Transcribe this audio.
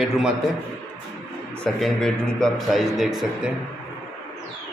Bedroom आते हैं। Second bedroom का आप साइज देख सकते हैं।